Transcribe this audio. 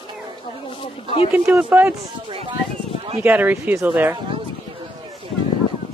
You can do it, buds. You got a refusal there.